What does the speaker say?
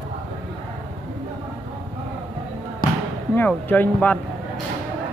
ញ៉ៅចេញបាត់។